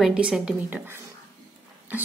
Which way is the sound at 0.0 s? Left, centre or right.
Centre.